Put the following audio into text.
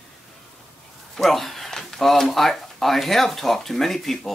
Well, I have talked to many people.